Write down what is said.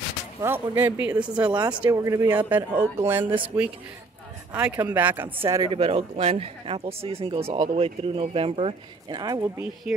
Well, we're gonna be, this is our last day. We're gonna be up at Oakglen this week. I come back on Saturday, but Oakglen apple season goes all the way through November, and I will be here.